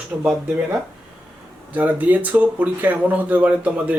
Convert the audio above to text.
বাদ দেবে না। যারা দিয়েছো পরীক্ষা এমনও হতে পারে তোমাদের।